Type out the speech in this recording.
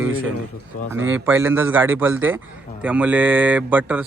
विषय नाही. आणि पहिल्यांदाच गाडी पलते, त्यामुळे बटर.